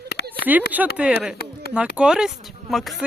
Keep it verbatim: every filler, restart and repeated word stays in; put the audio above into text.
сім чотири на користь Максима.